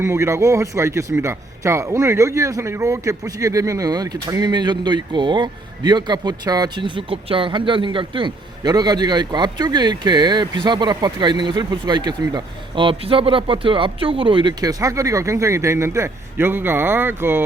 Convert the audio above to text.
골목이라고 할 수가 있겠습니다. 자, 오늘 여기에서는 이렇게 보시게 되면은 이렇게 장미맨션도 있고 리어카포차, 진수곱창, 한잔생각 등 여러 가지가 있고 앞쪽에 이렇게 비사벌 아파트가 있는 것을 볼 수가 있겠습니다. 비사벌 아파트 앞쪽으로 이렇게 사거리가 형성이 되어 있는데 여기가 그